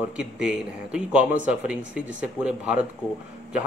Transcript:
की देन है। तो ये कॉमन सफरिंग्स थी जिससे पूरे भारत को जहाँ।